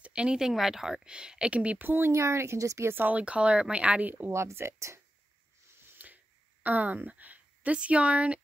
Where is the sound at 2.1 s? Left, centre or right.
Right.